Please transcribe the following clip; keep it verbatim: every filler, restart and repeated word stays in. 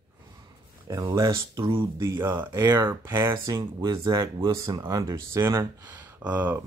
and less through the uh, air passing with Zach Wilson under center. Uh,